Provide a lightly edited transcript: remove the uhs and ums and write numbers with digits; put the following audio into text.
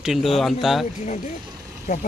పెట్టిండు అంతా. పెట్టినంటే.